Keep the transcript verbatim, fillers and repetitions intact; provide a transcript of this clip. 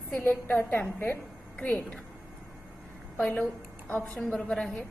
Select a template, create. पहिलं option बरोबर आहे.